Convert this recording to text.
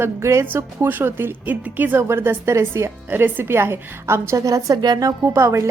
सगळेच खुश होतील इतकी जबरदस्त रेसिपी आहे. आमच्या घरात सगळ्यांना खूप आवडली.